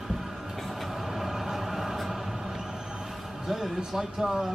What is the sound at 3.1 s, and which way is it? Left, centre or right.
Speech, centre.